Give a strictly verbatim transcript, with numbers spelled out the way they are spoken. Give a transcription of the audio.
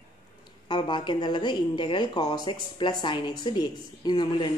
അപ്പോൾ ബാക്കി എന്താ ഉള്ളത്? Integral cos x plus sine x d x. ഇനി നമ്മൾ.